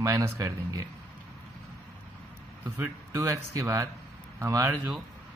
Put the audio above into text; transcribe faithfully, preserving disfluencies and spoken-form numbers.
Minus कर देंगे। तो फिर टू एक्स के बाद हमारा जो।